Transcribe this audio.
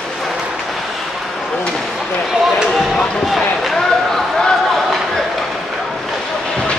Oh, that almost had it.